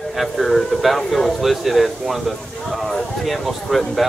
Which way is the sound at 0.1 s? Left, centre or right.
Centre.